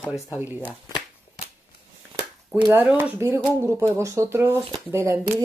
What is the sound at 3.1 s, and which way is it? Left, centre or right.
Speech, right.